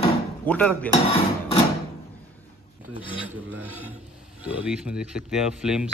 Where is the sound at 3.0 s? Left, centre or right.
Centre.